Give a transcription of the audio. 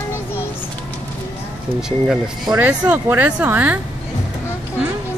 One of these? Chinga les. Por eso, ¿eh?